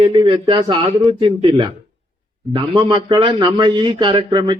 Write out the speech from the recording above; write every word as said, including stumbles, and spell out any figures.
ವ್ಯತ್ಯಾಸ ಆದರೂ ಚಿಂತಿಲ್ಲ. ನಮ್ಮ ಮಕ್ಕಳ ನಮ್ಮ ಈ ಕಾರ್ಯಕ್ರಮಕ್ಕೆ.